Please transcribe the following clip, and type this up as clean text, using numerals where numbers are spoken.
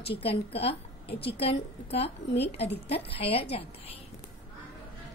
Chicken का meet अधिकतर खाया जाता है।